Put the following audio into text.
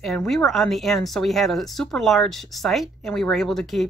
And we were on the end, so we had a super large site, and we were able to keep